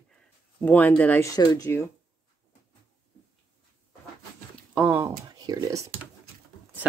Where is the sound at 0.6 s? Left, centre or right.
Left.